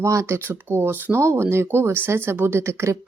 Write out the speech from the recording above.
Цупку основу, на яку ви все це будете кріпити.